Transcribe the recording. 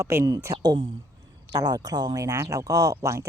เป็นชะอม ตลอดคลองเลยนะ เราก็หวังจะ